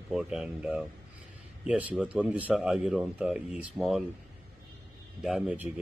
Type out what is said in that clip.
And S, ಇವತ್ತು ಒಂದು ದಿವಸ ಆಗಿರುವಂಥ ಈ ಸ್ಮಾಲ್ ಡ್ಯಾಮೇಜಿಗೆ.